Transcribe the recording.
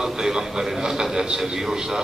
Peygamberi ne kadar seviyorsa.